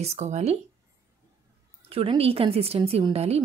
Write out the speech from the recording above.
చేసుకోవాలి. చూడండి, ఈ కన్సిస్టెన్సీ ఉండాలి.